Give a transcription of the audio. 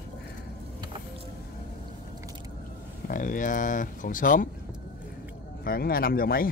Này, còn sớm, khoảng 5 giờ mấy.